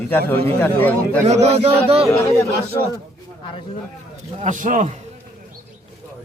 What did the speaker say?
800।